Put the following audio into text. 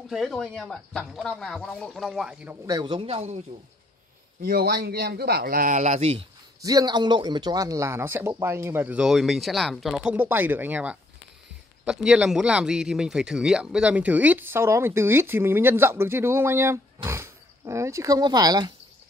Cũng thế thôi anh em ạ, chẳng có ong nào, con ong nội con ong ngoại thì nó cũng đều giống nhau thôi chủ. Nhiều anh em cứ bảo là gì, riêng ong nội mà cho ăn là nó sẽ bốc bay, nhưng mà rồi mình sẽ làm cho nó không bốc bay được anh em ạ. Tất nhiên là muốn làm gì thì mình phải thử nghiệm. Bây giờ mình thử ít, sau đó mình từ ít thì mình mới nhân rộng được chứ, đúng không anh em? Đấy, chứ không có phải là.